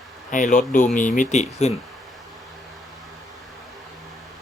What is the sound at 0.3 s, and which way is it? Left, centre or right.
Speech, left.